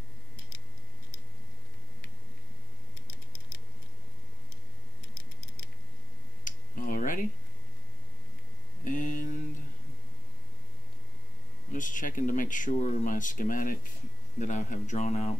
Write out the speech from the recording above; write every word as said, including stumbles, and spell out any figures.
Alrighty, and I'm just checking to make sure my schematic that I have drawn out.